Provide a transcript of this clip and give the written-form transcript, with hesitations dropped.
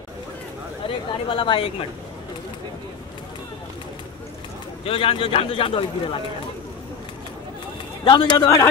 अरे गाड़ी वाला भाई एक मिनट, चलो जान दो जान दो जान दो, अभी गिरे लागे, जान दो जान दो।